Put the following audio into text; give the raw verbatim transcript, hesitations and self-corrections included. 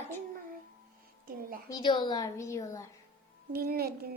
Dinle. Videolar, videolar. Dinle dinle.